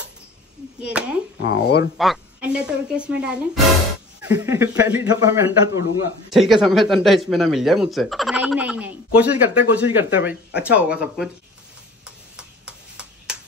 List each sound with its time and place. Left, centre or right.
0.9 s speech: centre
1.4 s speech: left
2.0 s speech: centre
6.3 s speech: centre
12.4 s tick-tock: centre